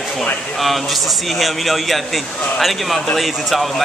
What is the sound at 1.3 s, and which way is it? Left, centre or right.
Speech, centre.